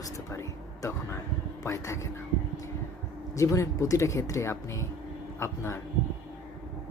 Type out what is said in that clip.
বুঝতে পারি, তখন আর উপায় থাকে না। জীবনের প্রতিটা ক্ষেত্রে আপনি আপনার।